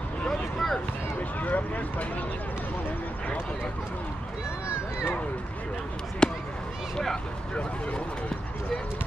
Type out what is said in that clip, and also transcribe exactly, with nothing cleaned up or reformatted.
Go first. You're up first, buddy.